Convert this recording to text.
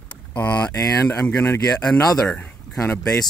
And I'm gonna get another kind of base.